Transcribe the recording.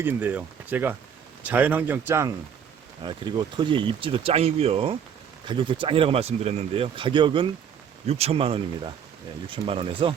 인데요. 제가 자연환경 짱, 그리고 토지의 입지도 짱이고요. 가격도 짱이라고 말씀드렸는데요. 가격은 6천만 원입니다. 예, 6천만 원에서.